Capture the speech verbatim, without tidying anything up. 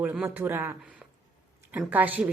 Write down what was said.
Mathura आणि काशी.